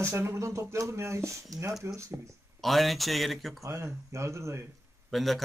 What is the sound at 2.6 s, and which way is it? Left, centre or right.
Speech, centre.